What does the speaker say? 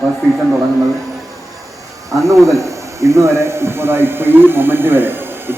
First season തുടങ്ങുന്നത്. അന്ന് മുതൽ ഇന്ന് വരെ, ഇപ്പോൾ ഈ മൊമെന്റ് വരെ.